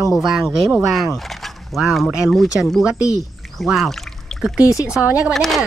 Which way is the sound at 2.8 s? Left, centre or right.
Centre.